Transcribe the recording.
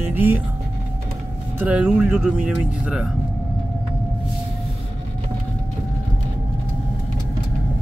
Lunedì 3 luglio 2023.